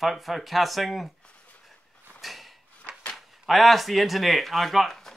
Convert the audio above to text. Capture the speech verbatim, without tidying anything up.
Focusing. I asked the internet. I got.